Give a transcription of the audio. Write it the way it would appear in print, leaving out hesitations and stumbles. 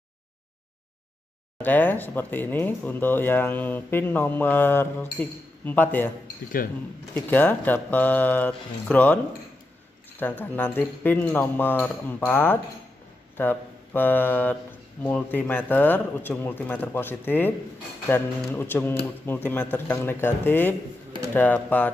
Oke, seperti ini. Untuk yang pin nomor 4 ya, 3 dapat ground, sedangkan nanti pin nomor 4 dapat multimeter, ujung multimeter positif dan ujung multimeter yang negatif dapat.